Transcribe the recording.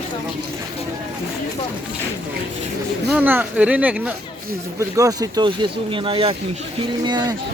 No na rynek z Bydgoszczy to już jest u mnie na jakimś filmie.